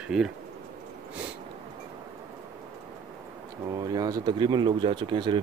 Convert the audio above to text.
और यहाँ से तकरीबन लोग जा चुके हैं, सिर्फ।